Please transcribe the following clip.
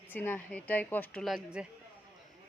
না, এটাই কষ্ট লাগছে।